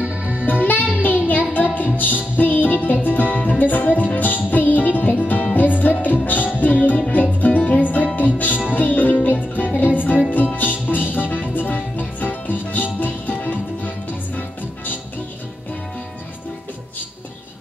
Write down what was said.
На меня. 2, 3, 4, 5. Раз, два, три, четыре, пять. Раз, два, три, четыре, пять. Раз, два, три, четыре, пять. Раз, два, три, четыре, пять. Раз, два, три, четыре, пять. Раз, два, три, четыре, пять. Раз, два, три, четыре.